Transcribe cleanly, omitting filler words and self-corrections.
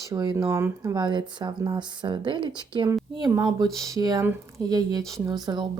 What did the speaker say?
Щойно варяться в нас сарделічки. І, мабуть, ще яєчню зробимо.